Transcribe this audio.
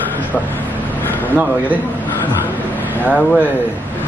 Bouge pas. Non, regardez. Ah ouais.